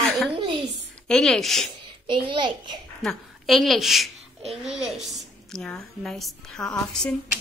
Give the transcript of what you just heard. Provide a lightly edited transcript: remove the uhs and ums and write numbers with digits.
English. English. English. No, English. English. Yeah, nice. How often?